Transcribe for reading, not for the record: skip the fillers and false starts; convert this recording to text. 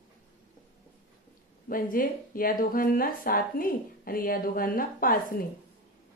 म्हणजे या दोघांना 7नी आणि या दोघांना 5नी.